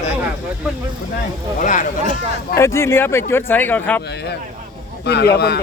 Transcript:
ไอ้ที่เหลือไปจุดไสก่อนครับ ที่เหลือมัน